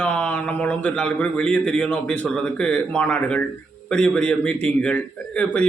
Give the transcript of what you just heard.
நம்மளை வந்து நாலு பேருக்கு வெளியே தெரியணும் அப்படின்னு சொல்கிறதுக்கு மாநாடுகள், பெரிய பெரிய மீட்டிங்குகள், பெரிய.